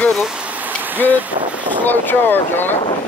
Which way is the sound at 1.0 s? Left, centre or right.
Left.